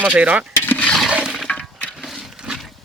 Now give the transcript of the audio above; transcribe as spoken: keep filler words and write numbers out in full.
செய்கிறோம்.